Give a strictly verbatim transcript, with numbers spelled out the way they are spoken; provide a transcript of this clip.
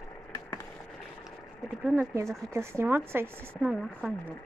Ребенок не захотел сниматься, естественно, на камеру.